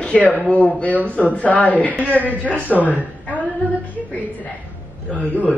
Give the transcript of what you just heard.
Can't move, man. I'm so tired. You have your dress on. I wanted to look cute for you today. Oh, you look